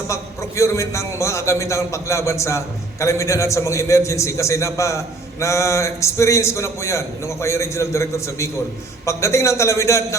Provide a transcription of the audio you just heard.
Procurement ng mga kagamitan paglaban sa kalamidad at sa mga emergency kasi na-experience ko na po yan nung ako ay regional director sa Bicol. Pagdating ng kalamidad.